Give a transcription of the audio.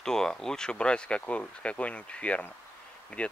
То лучше брать с какой-нибудь фермы, где